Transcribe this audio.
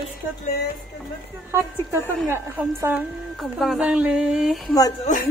སྐྱོད་ལེ་སྐྱོད་ལེ། ཧག་ཅིག་ཏོ་ཏོ་ང་། ཁམས་བཟང་ཁམས་བཟང་། ཁམས་བཟང་ལེ། མ་ཅོ།